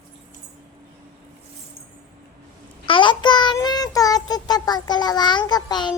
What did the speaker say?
அழகான தோட்டத்தை பார்க்கல வாங்க.